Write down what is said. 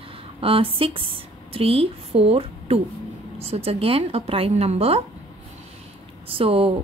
6, 3, 4, 2. So it's again a prime number. So